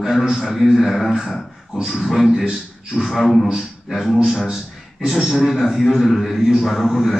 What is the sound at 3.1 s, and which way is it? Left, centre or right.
Speech, centre.